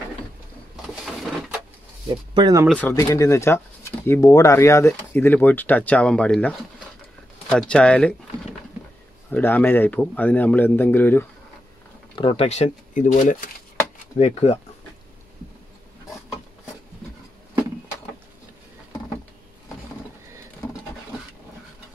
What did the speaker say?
എപ്പോഴും നമ്മൾ ശ്രദ്ധിക്കേണ്ടതെന്ന് വെച്ചാൽ ഈ ബോർഡ് അറിയാതെ ഇതിൽ പോയിട്ട് ടച്ച് ആവാൻ പാടില്ല. ടച്ചായാൽ അത് ഡാമേജ് ആയിപ്പോവും. അതിന് നമ്മൾ എന്തെങ്കിലും ഒരു പ്രൊട്ടക്ഷൻ ഇതുപോലെ വെക്കുക.